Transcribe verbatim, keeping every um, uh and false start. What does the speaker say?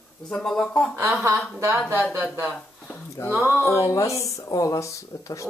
За молоко? Ага, да, да, да, да. Да. Но Олас, олас, это что?